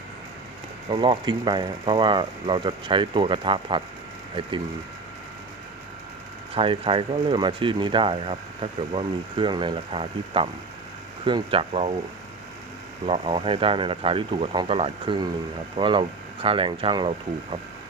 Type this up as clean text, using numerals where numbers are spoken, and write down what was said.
เราลอกทิ้งไปเพราะว่าเราจะใช้ตัวกระทะผัดไอติม ใครๆก็เริ่มอาชีพนี้ได้ครับ ถ้าเกิดว่ามีเครื่องในราคาที่ต่ำเครื่องจักรเราเอาให้ได้ในราคาที่ถูกกว่าท้องตลาดครึ่งหนึ่งครับ เพราะว่าเราค่าแรงช่างเราถูกครับ